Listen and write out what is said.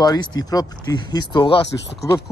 Stvari isti property, isto vlasništvo, kogod.